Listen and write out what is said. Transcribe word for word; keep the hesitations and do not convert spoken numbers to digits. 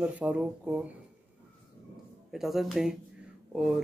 फ़ारूक को इजाज़त दें और।